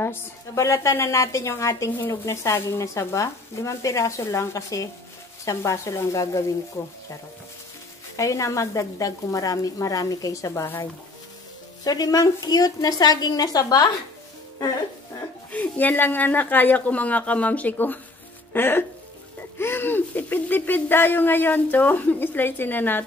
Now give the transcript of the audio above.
Babalatan na natin yung ating hinog na saging na saba. 5 piraso lang kasi isang baso lang gagawin ko. Charot. Kayo na magdagdag kung marami, marami kayo sa bahay. So, 5 cute na saging na saba. Yan lang anak kaya ko mga kamamsi ko. Tipid-tipid tayo ngayon. So, slice na natin.